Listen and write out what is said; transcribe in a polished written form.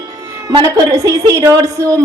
మనకు CC roads.